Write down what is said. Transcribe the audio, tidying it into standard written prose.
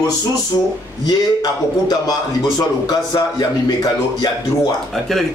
Mosusu ye akokutama liboso ya lokasa ya mimekano ya droit. Aquele.